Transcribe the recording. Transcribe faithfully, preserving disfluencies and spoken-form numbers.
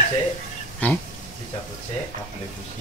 Sik, Heh? Dicabut sik kabel busi.